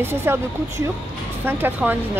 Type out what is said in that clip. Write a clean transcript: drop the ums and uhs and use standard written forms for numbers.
Nécessaire de couture, 5,99.